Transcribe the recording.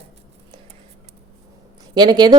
எனக்கு எது